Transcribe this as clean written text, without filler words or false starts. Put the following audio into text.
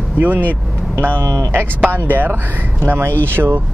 Unit ng Xpander na may issue.